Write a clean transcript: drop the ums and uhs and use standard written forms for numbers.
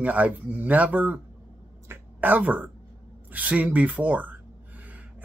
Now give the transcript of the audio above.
I've never, ever seen before.